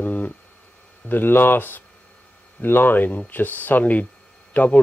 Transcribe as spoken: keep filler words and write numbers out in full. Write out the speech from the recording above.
Um, the last line just suddenly doubled.